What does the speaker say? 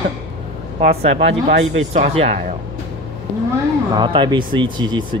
哇塞，8781被抓下来哦。然后代币417749。